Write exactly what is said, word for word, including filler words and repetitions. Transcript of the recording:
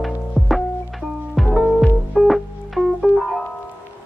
(no speech)